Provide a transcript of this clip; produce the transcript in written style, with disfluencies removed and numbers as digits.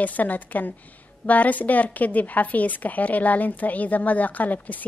Ee sanadkan. Baaris dheer kadib, xafiiska xeer ilaalinta ciidamada qalabka.